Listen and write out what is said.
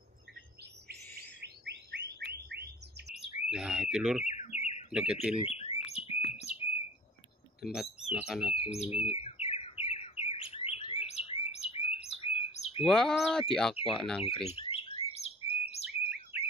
Nah itu lur, deketin tempat makan aku minum itu. Wah, di aqua nangkring.